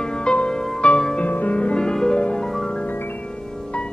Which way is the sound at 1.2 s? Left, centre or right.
Left.